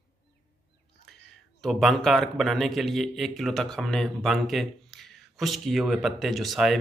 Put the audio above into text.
तो भंग का अर्क बनाने के लिए 1 किलो तक हमने भंग के खुश्क किए हुए पत्ते जो साए।